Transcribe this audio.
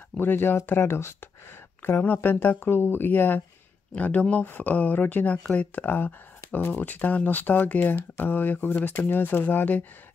Bude dělat radost. Královna pentaklů je domov, rodina, klid a určitá nostalgie, jako kdybyste měli za zády.